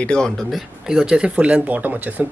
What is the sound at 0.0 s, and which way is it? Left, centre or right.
Speech, centre.